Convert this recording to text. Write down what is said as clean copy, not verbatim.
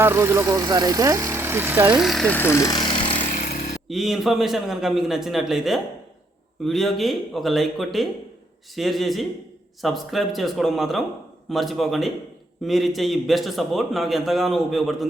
6 రోజులకు ఒకసారి అయితే పిచికారీ చేసుకోండి. ఈ ఇన్ఫర్మేషన్ కనుక మీకు నచ్చినట్లయితే వీడియోకి ఒక లైక్ కొట్టి షేర్ చేసి సబ్స్క్రైబ్ చేసుకోవడం మాత్రం మర్చిపోకండి. మీరు ఇచ్చే ఈ బెస్ట్ సపోర్ట్ నాకు ఎంతగానో ఉపయోగపడుతుంది.